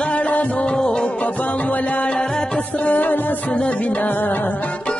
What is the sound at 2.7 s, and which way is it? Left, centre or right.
Music, left.